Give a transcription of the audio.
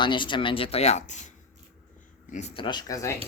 On jeszcze będzie to jadł. Więc troszkę zejdzie.